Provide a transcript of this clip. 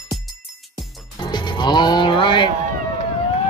All right.